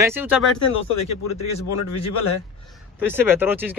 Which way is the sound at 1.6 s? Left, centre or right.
Left.